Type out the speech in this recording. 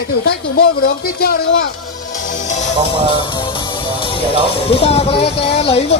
Thử thách thủ môn của đội bóng Teacher đúng không ạ? Chúng ta có lẽ sẽ lấy một.